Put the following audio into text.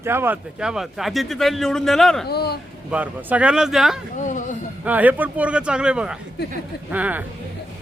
क्या बात आहे, क्या बात आहे. आदिती ताई निवडून देणार? हो. बर बर, सगळ्यांनाच द्या. हो. हा, हे पण पोरग चांगलं आहे बघा. हा.